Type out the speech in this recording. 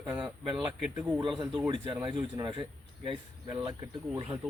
വെള്ളക്കെട്ട് കൂടുതലുള്ള സ്ഥലത്ത് ഓടിച്ചായിരുന്നാ ചോദിച്ചിട്ടുണ്ട്. പക്ഷേ ഗൈസ്, വെള്ളക്കെട്ട് കൂടുതൽ സ്ഥലത്ത്.